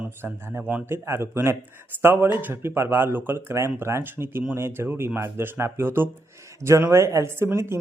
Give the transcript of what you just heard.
અનુસંધાને વોન્ટેડ આરોપીઓને સ્થળ વડે ઝડપી પાડવા લોકલ ક્રાઇમ બ્રાન્ચની ટીમોને જરૂરી માર્ગદર્શન આપ્યું હતું. જે અન્વયે એલસીબીની ટીમ.